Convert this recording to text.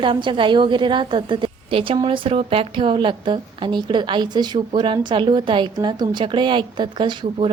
आमच्या गाई वगैरे राहतात, तर त्याच्यामुळे सर्व पॅक ठेवावं लागतं. आणि इकडं आईचं शिवपुराण चालू होतं ऐकणं. तुमच्याकडे ऐकतात का शिवपुराण?